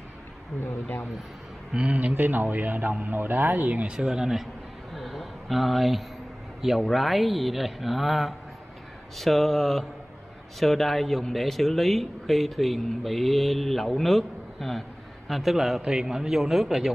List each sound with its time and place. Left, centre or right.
0.7 s speech: left
1.7 s speech: centre
2.0 s a man's voice: right; by 4.5 s centre
4.9 s a sound: centre
6.8 s speech: centre